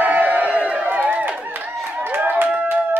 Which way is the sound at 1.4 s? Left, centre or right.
Right.